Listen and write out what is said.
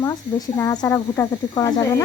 মাছ বেশি নাড়াচাড়া ঘুটাঘুটি করা যাবে না।